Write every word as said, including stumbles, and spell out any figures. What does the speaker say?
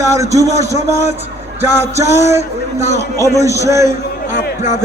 আর যুব সমাজ যা চায় তা অবশ্যই আপনাদের।